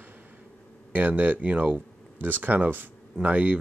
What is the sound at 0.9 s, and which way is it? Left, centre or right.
Speech, right.